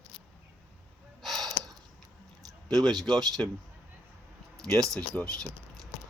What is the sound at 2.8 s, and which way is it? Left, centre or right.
Speech, centre.